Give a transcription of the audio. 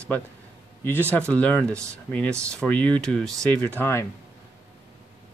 But you just have to learn this. I mean, it's for you to save your time.